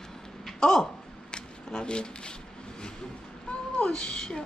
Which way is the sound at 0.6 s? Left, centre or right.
Centre.